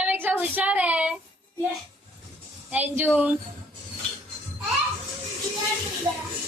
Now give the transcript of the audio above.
पेक्षा हुशार आहे. अंजू.